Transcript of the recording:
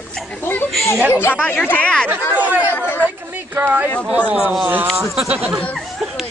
How about your dad? You're making me cry.